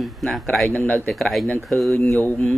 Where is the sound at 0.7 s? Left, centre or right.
Left.